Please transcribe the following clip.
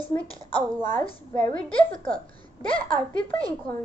Is making our lives very difficult. There are people in